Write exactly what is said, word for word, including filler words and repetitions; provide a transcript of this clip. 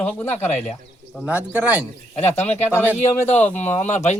હગું ના કરાય લ્યા. તો ના જ કરાય ને. એટલે તમે કહેતા હતા ઈ અમે તો અમારા ભાઈ.